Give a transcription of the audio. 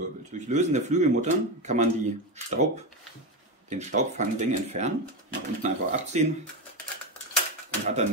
Durch Lösen der Flügelmuttern kann man den Staubfangring entfernen, nach unten einfach abziehen und hat dann